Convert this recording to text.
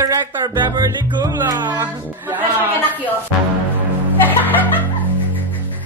Director Beverly Kumla. Ma-pressure ka na, Kyo.